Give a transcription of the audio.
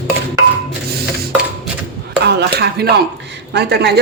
เอาละค่ะพี่น้อง หลังจากนั้น